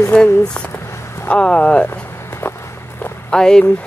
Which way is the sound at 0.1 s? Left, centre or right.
Centre.